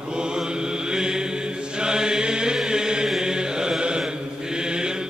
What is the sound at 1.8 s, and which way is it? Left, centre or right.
Chant, right.